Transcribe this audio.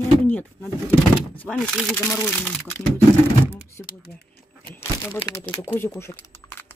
Его нет. Надо будет с вами съездить за мороженым как-нибудь, ну, сегодня. Я буду вот эту кузю кушать.